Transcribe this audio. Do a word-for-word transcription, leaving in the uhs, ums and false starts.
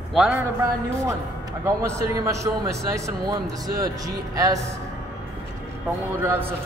Why not a brand new one? I got one sitting in my showroom. It's nice and warm. This is a G S front wheel drive. It's a